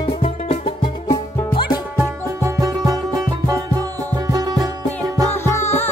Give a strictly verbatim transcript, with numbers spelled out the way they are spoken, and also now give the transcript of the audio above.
ওরে কি বলবো কি বলবো কি বলবো রূপের বাহার।